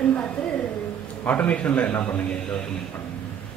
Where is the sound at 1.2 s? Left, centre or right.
Left.